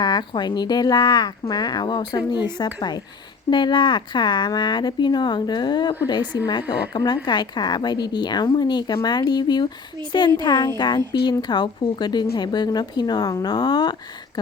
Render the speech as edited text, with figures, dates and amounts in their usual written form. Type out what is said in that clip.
ข่อยนี่ได้ลากมาเอาเว้าส่ำนี้ซะไป ได้ลากขามาเด้อพี่น้องเด้อผู้ใดสิมาก็ออกกำลังกายขาไว้ดีๆ เอามื้อนี้ก็มารีวิว เส้นทางการปีนเขาภูกระดึงให้เบิ่งเนาะพี่น้องเนาะ